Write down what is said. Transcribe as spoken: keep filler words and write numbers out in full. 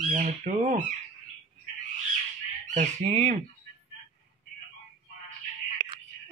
या मिट्टू कसीम।